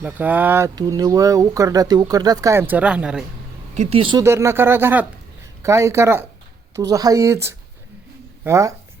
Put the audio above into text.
लका तू निवळ उकरडा ते उकरडाच कायमचं राहणार आहे. किती सुधारणा करा घरात, काय करा, तुझं हाईच हा.